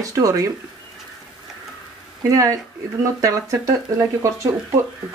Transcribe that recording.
Taste കുറയും. ഇനി ഇതൊന്ന് തിളച്ചിട്ട് ഇതിലേക്ക് കുറച്ച് ഉപ്പ്.